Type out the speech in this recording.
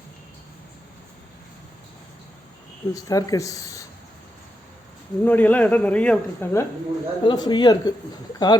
இது ஸ்டேர்கேஸ். முன்னாடியெல்லாம் இடம் நிறைய விட்டுருக்காங்க. எல்லாம் ஃப்ரீயாக இருக்குது. கார்.